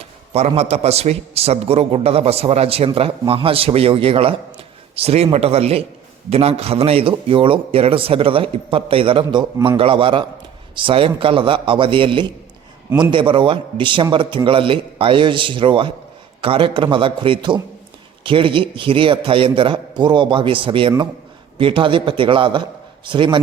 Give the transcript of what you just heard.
ಪರಮ ತಪಸ್ವಿ ಸದ್ಗುರು ಗುಡ್ಡದ ಬಸವರಾಜೇಂದ್ರ ಮಹಾಶಿವಯೋಗಿಗಳ ಶ್ರೀಮಠದಲ್ಲಿ ದಿನಾಂಕ 15/7/2025ರಂದು ಮಂಗಳವಾರ ಸಾಯಂಕಾಲದ ಅವಧಿಯಲ್ಲಿ ಮುಂದೆ ಬರುವ ಡಿಸೆಂಬರ್ ತಿಂಗಳಲ್ಲಿ ಆಯೋಜಿಸಿರುವ ಕಾರ್ಯಕ್ರಮದ ಕುರಿತು ಖೇಡ್ಗಿ ಹಿರಿಯ ತಾಯಂದಿರ ಪೂರ್ವಭಾವಿ ಸಭೆಯನ್ನು ಪೀಠಾಧಿಪತಿಗಳಾದ ಶ್ರೀಮನ್.